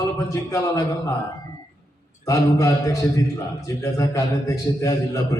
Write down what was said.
पण जिंकायला लागेल ना. तालुका अध्यक्ष तिथला, जिल्ह्याचा कार्याध्यक्ष त्या जिल्हा.